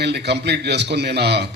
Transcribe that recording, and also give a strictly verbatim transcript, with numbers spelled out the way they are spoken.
Complete చేసుకొని నేను ఆ.